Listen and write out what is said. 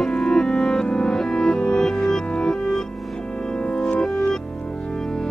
(no speech)